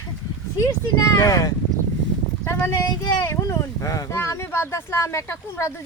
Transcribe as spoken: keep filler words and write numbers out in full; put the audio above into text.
ছিড়ছি না। হ্যাঁ। তার মানে এই যে শুনুন, হ্যাঁ, তা আমি বাদ আসলাম একটা কুমড়া।